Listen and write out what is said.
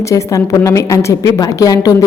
చేస్తాను పున్నమి అని చెప్పి భాగ్య అంటుంది.